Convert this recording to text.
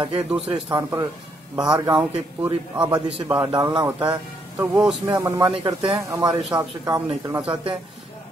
के दूसरे स्थान पर बाहर गांव की पूरी आबादी से बाहर डालना होता है, तो वो उसमें मनमानी करते हैं, हमारे हिसाब से काम नहीं करना चाहते हैं।